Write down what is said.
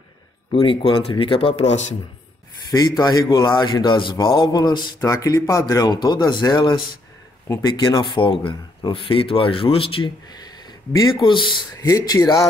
Por enquanto, fica para a próxima. Feito a regulagem das válvulas, tá aquele padrão, todas elas com pequena folga. Então, feito o ajuste, bicos retirados.